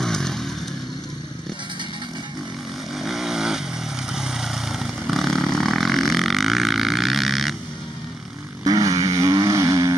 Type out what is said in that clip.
(no speech)